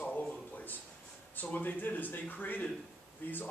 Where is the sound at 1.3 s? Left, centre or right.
Left.